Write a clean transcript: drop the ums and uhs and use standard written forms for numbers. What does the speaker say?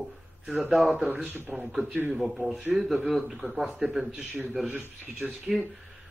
ти задават различни провокативни въпроси, да видят до каква степен ти ще издържиш психически.